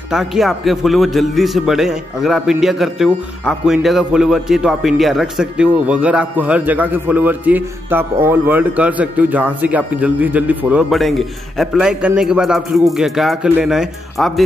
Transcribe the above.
ताकि आपके फॉलोअर जल्दी से बढ़े। अगर आप इंडिया करते हो, आपको इंडिया का फॉलोअर चाहिए तो आप इंडिया रख सकते हो। अगर आपको हर जगह के फॉलोअर चाहिए तो आप ऑल वर्ल्ड कर सकते हो, जहाँ से कि आपके जल्दी से जल्दी फॉलोअर बढ़ेंगे। अप्लाई करने के बाद आप को क्या कर लेना है, आप देख